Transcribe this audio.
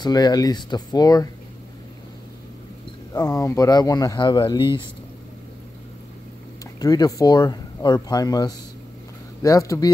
Insulate at least the floor. But I want to have at least 3 to 4 Arapaimas. They have to be